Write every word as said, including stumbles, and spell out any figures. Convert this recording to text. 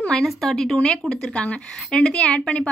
Minus thirty டூனே கொடுத்துருக்காங்க. ரெண்டுத்தையும் add பண்ணி.